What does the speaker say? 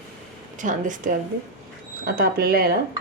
छान दिसते अगदी. आता आपल्याला याला.